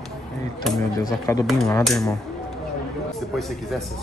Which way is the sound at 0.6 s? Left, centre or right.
Centre.